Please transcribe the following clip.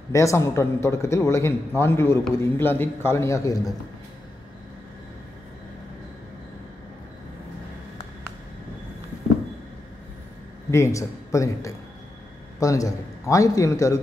டேசாம் நூற்றாண்டின் தொடக்கத்தில் உலகின் நான்கில் ஒரு பகுதி இங்கிலாந்தின் காலனியாக இருந்தது. D answer 18. 15வது, 1760.